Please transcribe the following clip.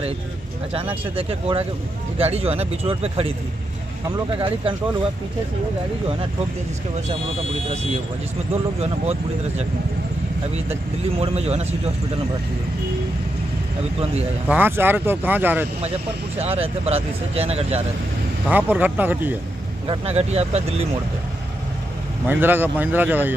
रही थी। अचानक से देखे कोहरा की गाड़ी जो है ना बीच रोड पे खड़ी थी। हम लोग का गाड़ी कंट्रोल हुआ, पीछे से ये गाड़ी जो है ना ठोक दिया, जिसकी वजह से हम लोग का बुरी तरह से ये हुआ, जिसमें दो लोग जो है ना बहुत बुरी तरह से जख्मी हुए। अभी दिल्ली मोड़ में जो है ना सिटी हॉस्पिटल में भर्ती हुए, अभी तुरंत ही आए यहाँ। कहाँ से आ रहे थे और कहाँ जा रहे थे? मुजफ्फरपुर से आ रहे थे, बराती से जयनगर जा रहे थे। कहाँ पर घटना घटी है? घटना घटी आपका दिल्ली मोड़ पे। महिंद्रा जगह।